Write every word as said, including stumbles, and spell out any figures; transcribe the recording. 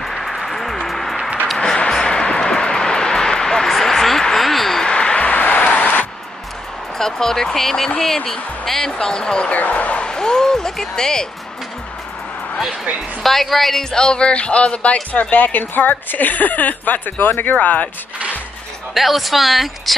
Mm. Mm-mm. Cup holder came in handy, and phone holder. Ooh, look at that. Bike riding's over. All the bikes are back and parked. About to go in the garage. That was fun.